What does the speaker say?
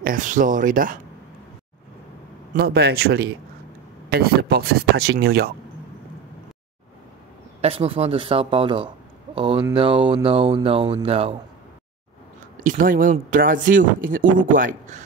And Florida? Not bad actually. At least the box is touching New York. Let's move on to São Paulo. Oh no, no, no, no. It's not even Brazil, it's Uruguay.